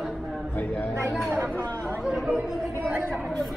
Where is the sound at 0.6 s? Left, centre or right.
Left.